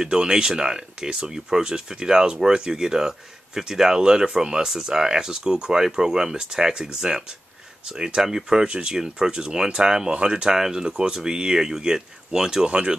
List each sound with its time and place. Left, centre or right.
0.0 s speech: centre
12.6 s speech: right